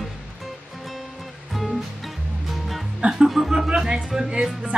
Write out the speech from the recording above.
Next one is the